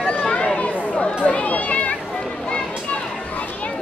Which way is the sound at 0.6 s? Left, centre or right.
Left.